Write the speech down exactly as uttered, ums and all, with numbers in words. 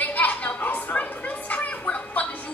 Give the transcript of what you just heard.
At now, best friend, best friend, where the fuck is you?